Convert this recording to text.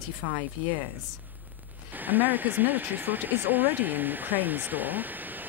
5 years. America's military foot is already in Ukraine's door.